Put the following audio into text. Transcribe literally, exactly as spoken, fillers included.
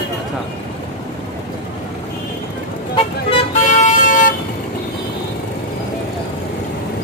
अच्छा।